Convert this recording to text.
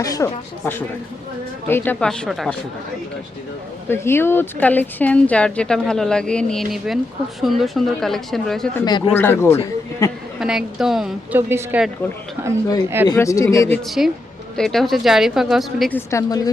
500? 500 টাকা। এইটা 500 টাকা। 500 টাকা। তো হিউজ কালেকশন, যার যেটা ভালো লাগে নিয়ে নেবেন। খুব সুন্দর সুন্দর কালেকশন রয়েছে। তো আমি gold আর gold। মানে একদম 24 ক্যারেট গোল্ড। আমি অ্যাড্রেসটি দিয়ে দিচ্ছি। তো এটা হচ্ছে জারিফা কসমেটিক্স, ইস্টার্ন মল্লিকা।